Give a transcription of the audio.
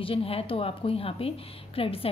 है तो आपको यहाँ पे क्रेडिट साइड।